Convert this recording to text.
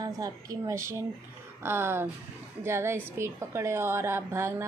आपकी मशीन ज़्यादा स्पीड पकड़े और आप भागना।